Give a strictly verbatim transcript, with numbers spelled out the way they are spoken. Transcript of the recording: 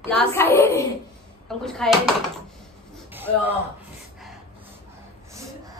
Last खाए नहीं हम, कुछ खाए नहीं।